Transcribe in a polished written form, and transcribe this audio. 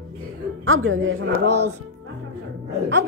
I'm gonna dance on my balls. I'm